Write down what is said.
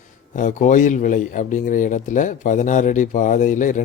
கோயில் விளை அப்படிங்கிற இடத்துல 16 அடி பாதையில்.